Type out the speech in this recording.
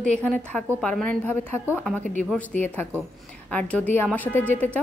এখানে থাকো, পার্মানেন্টভাবে থাকো, আমাকে ডিভোর্স দিয়ে থাকো, আর যদি আমার সাথে যেতে চাও।